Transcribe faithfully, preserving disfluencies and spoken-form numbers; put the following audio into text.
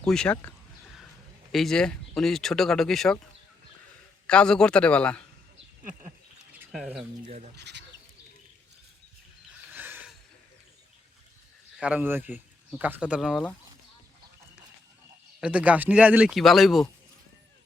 পুঁই শাক। এই যে উনি ছোটোখাটো কৃষক, কাজও করতে রে বালা। কারণ কি কাজ করতে না বালা। এটা তো ঘাস নিয়ে দিলে কি ভালো হইব।